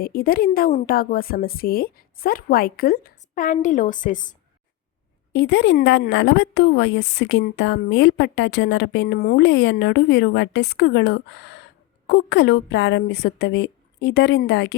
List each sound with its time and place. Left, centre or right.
0.0 s a woman's voice: left
5.3 s speech: left